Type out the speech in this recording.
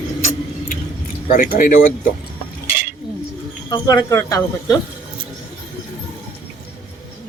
Kare-kare daw adto. Ang kare-kare tawag ito?